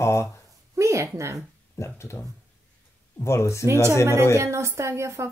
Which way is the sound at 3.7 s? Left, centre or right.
Right.